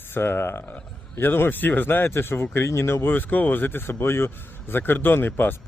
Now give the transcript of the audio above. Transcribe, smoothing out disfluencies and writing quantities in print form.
Я думаю, всі ви знаєте, що в Україні не обов'язково возити з собою закордонний паспорт.